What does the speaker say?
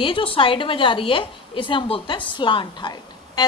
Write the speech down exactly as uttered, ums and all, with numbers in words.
ये जो साइड में जा रही है इसे हम बोलते हैं स्लांट हाइट।